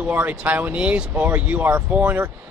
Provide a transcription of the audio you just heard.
You are a Taiwanese or you are a foreigner.